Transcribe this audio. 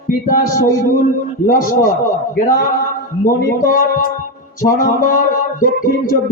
পিতা শহীদুল লস্কর, গ্রাম মণিতট, 6 নম্বর, দক্ষিণ 24।